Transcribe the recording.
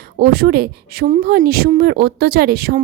অসুরে শুম্ভ নিশুম্ভের অত্যাচারে।